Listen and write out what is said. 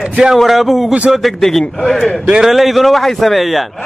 Si aan waraabuhu ugu soo degdegin. Beeralayduna waxay sameeyaan.